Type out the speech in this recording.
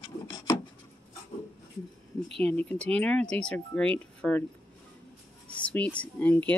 Candy container. These are great for sweets and